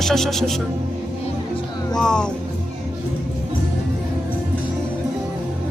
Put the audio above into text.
Sure. Wow.